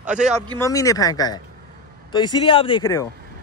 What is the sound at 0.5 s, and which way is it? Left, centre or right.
Speech, centre.